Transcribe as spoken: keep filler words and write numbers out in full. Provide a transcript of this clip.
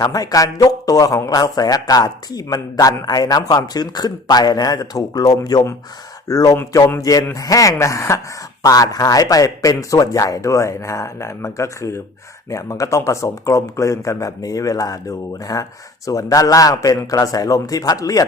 ทำให้การยกตัวของกระแสอากาศที่มันดันไอน้ำความชื้นขึ้นไปนะฮะจะถูกลมยม ลมจมเย็นแห้งนะฮะปาดหายไปเป็นส่วนใหญ่ด้วยนะฮะมันก็คือเนี่ยมันก็ต้องผสมกลมกลืนกันแบบนี้เวลาดูนะฮะส่วนด้านล่างเป็นกระแสลมที่พัดเลียบ